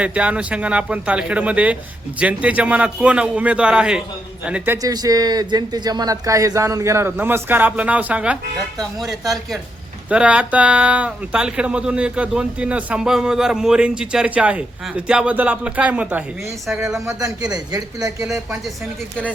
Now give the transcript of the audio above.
त्या अनुषंगाने आपण तालखेडमध्ये जनतेच्या मनात कोण उमेदवार आहे आणि त्याच्याविषयी जनतेच्या मनात काय हे जाणून घेणार आहोत. नमस्कार, आपलं नाव सांगा. दत्ता मोरे, तालखेड. तर आता तालखेडमधून एक दोन तीन संभाव्य उमेदवार मोरेंची चर्चा आहे, तर त्याबद्दल आपलं काय मत आहे? मी सगळ्याला मतदान केलंय, झेडपीला केलंय, पंचायत समितीत केलंय.